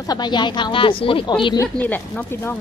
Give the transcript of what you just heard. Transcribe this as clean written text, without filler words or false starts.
ทำไมยายคะกล้าซื้อให้กิน นี่แหละเนาะพี่น้อง